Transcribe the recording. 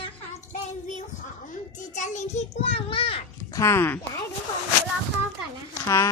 นะคะเป็นวิวของจีจาลิงที่กว้างมาก ค่ะ อยากให้ทุกคนดูรอบๆกันนะคะ ค่ะ